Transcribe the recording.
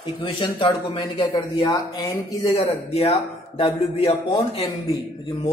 Equation third को मैंने क्या कर दिया, एन की जगह रख दिया WB upon MB, क्योंकि।